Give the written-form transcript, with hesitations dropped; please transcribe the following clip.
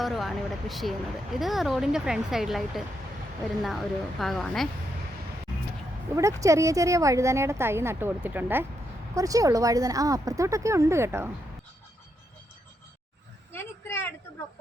ആണ് ഇവിടെ കൃഷി ചെയ്യുന്നത്. ഇത് റോഡിന്റെ ഫ്രണ്ട് സൈഡിലായിട്ട് വരുന്ന ഒരു ഭാഗമാണേ. ഇവിടെ ചെറിയ ചെറിയ വഴുതനയുടെ തൈ നട്ടു കൊടുത്തിട്ടുണ്ട്. കുറച്ചേ ഉള്ളൂ വഴുതന. അപ്പുറത്തോട്ടൊക്കെ ഉണ്ട് കേട്ടോ. ഞാൻ ഇത്ര അടുത്ത്.